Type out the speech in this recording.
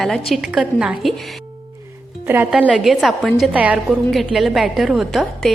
चिटकत नाही. तर आता लगेच आपण जे तयार करून घेतलेलं बॅटर होतं ते.